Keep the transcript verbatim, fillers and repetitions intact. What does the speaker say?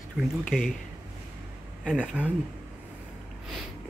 Doing okay. And the fan.